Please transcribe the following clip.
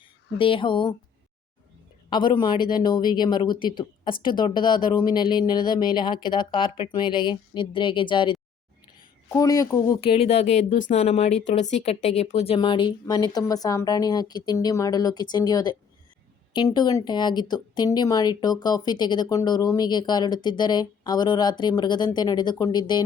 ದೇಹವು ಅವರು ಮಾಡಿದ ನೋವಿಗೆ ಮರುಗುತ್ತಿತ್ತು. ಅಷ್ಟು ದೊಡ್ಡದಾದ ರೂಮಿನಲ್ಲಿ ನೆಲದ ಮೇಲೆ ಹಾಕಿದ ಕಾರ್ಪೆಟ್ ಮೇಲೆ ನಿದ್ರೆಗೆ ಜಾರಿದೆ. ಕೋಳಿಯ ಕೂಗು ಕೇಳಿದಾಗ ಎದ್ದು ಸ್ನಾನ ಮಾಡಿ ತುಳಸಿ ಕಟ್ಟೆಗೆ ಪೂಜೆ ಮಾಡಿ ಮನೆ ತುಂಬ ಸಾಂಬ್ರಾಣಿ ಹಾಕಿ ತಿಂಡಿ ಮಾಡಲು ಕಿಚನ್ಗೆ ಹೋದೆ. 8 ಗಂಟೆ ಆಗಿತ್ತು. ತಿಂಡಿ ಮಾಡಿಟ್ಟು ಕಾಫಿ ತೆಗೆದುಕೊಂಡು ರೂಮಿಗೆ ಕಾಲಿಡುತ್ತಿದ್ದರೆ ಅವರು ರಾತ್ರಿ ಮೃಗದಂತೆ ನಡೆದುಕೊಂಡಿದ್ದೇನು.